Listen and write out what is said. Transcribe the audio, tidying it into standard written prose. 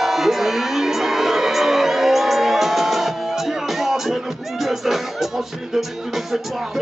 Finalement, après le coup 2 heures, on franchit les 2 mètres qui nous séparent.